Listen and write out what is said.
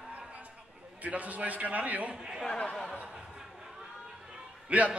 Tidak sesuai skenario. Lihat.